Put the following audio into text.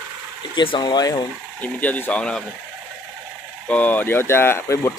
SK 200ครับผมนี่เป็นเที่ยวที่สองแล้วครับนี่ ก็เดี๋ยวจะไปบด